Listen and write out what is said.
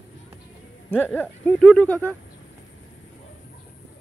Ya, ya, duduk kakak.